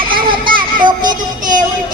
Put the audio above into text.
आजार होतात, डोके दुखते, उलटी.